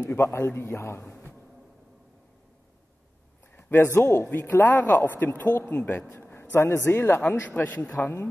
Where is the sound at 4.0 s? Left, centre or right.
Left.